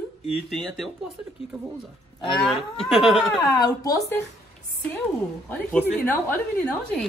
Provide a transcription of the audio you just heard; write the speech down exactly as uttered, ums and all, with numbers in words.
E tem até um pôster aqui que eu vou usar agora. Ah, o pôster seu. Olha que Pôster. Meninão, olha o meninão, gente.